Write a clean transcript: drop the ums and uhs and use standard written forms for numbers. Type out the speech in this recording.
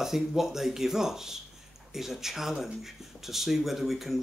I think what they give us is a challenge to see whether we can